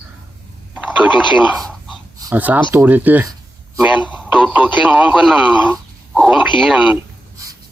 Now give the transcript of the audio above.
ตัวเข่ง สามตัวนี่ติ ๆ แม่น ตัวเข่งของเพิ่นนั่น ของผีนั่น